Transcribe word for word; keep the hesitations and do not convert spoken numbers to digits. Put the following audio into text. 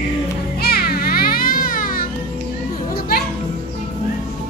இங்க பாரு.